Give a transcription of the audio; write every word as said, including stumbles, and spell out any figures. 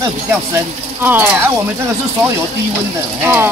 这比较深。哦。哎，啊，我们这个是所有低温的。哦。